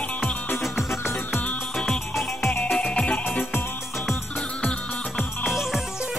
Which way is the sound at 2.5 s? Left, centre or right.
Left.